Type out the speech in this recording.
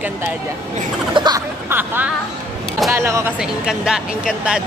Encantadia. Akala ko kasi Encantadia.